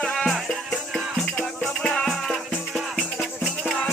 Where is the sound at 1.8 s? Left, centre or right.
Centre.